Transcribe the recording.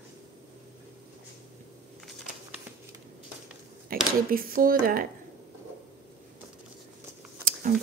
Actually, before that, I'm